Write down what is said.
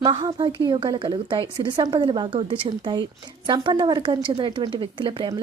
మహాభాగ్య యోగాలు కలుగుతాయి. సిరి సంపదలు బాగా వృద్ధి చెందుతాయి. సంపన్న వర్గానికి చెందినటువంటి వ్యక్తుల ప్రేమలో